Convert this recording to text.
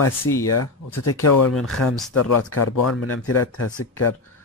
خماسية وتتكون من 5 ذرات كربون، من أمثلتها سكر.